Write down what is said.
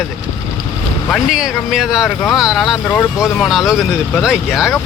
வண்டிங்க கம்மியாக தான் இருக்கும், அதனால் அந்த ரோடு போதுமான அளவுக்கு இருந்தது. இப்போ தான்.